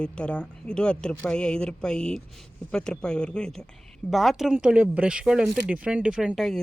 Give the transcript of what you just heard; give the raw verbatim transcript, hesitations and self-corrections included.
ಈ ಥರ ಇದು ಹತ್ತು ರೂಪಾಯಿ, ಐದು ರೂಪಾಯಿ, ಇಪ್ಪತ್ತು ರೂಪಾಯಿವರೆಗೂ ಇದೆ. ಬಾತ್ರೂಮ್ ತೊಳೆಯೋ ಬ್ರಷ್ಗಳಂತೂ ಡಿಫ್ರೆಂಟ್ ಡಿಫ್ರೆಂಟಾಗಿ.